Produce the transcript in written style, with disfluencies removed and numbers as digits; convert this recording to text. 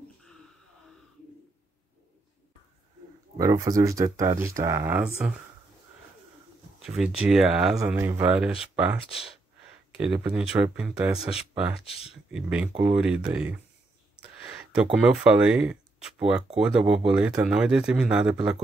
Agora eu vou fazer os detalhes da asa. Dividir a asa, né, em várias partes. Que aí depois a gente vai pintar essas partes e bem colorida aí. Então, como eu falei, tipo, a cor da borboleta não é determinada pela cor.